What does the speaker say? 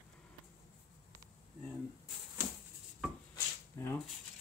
And now